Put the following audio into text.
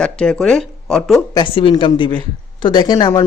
টাকা করে auto passive income দিবে। তো দেখেন আমার।